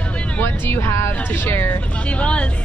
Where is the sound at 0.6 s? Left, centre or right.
Left.